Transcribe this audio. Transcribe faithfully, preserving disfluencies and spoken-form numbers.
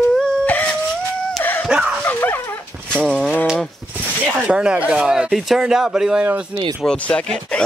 Uh, Turnout God. He turned out, but he landed on his knees. World second.